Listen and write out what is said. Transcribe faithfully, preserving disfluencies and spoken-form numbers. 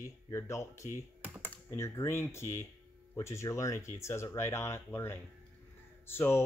Your adult key, and your green key, which is your learning key. It says it right on it, learning. So.